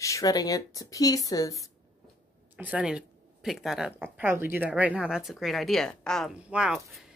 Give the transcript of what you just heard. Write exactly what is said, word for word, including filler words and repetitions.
shredding it to pieces. So I need to pick that up. I'll probably do that right now. That's a great idea. Um, wow.